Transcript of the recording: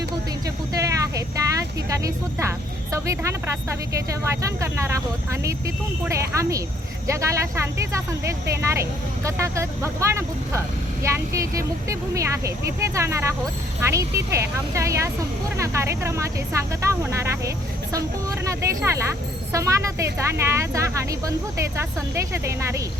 विभूतींचे पुतळे आहेत त्या ठिकाणी सुद्धा संविधान प्रास्ताविकेचे वाचन करणार आहोत आणि तिथून पुढे आम्ही जगाला शांतीचा संदेश देणारे तथागत भगवान बुद्ध यांची जी मुक्तिभूमी आहे तिथे जाणार आहोत आणि तिथे आमच्या या संपूर्ण कार्यक्रमाची सांगता होणार आहे. संपूर्ण देशाला समानतेचा, न्यायाचा आणि बंधुतेचा संदेश देणारी.